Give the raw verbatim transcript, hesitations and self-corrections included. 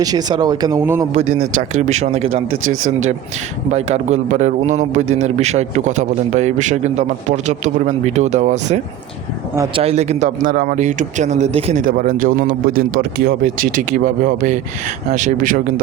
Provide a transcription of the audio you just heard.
এছাড়াও এখানে উননব্বই দিনের চাকরির বিষয়ে অনেকে জানতে চেয়েছেন যে ভাই, কার্গো হেল্পারের উননব্বই দিনের বিষয়ে একটু কথা বলেন। ভাই, এই বিষয়ে কিন্তু আমার পর্যাপ্ত পরিমাণ ভিডিও দেওয়া আছে। চাইলে কিন্তু আপনারা আমার ইউটিউব চ্যানেলে দেখে নিতে পারেন যে উননব্বই দিন পর কী হবে, চিঠি কীভাবে হবে, সেই বিষয়ে কিন্তু।